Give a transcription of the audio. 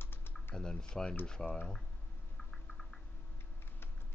And then find your file.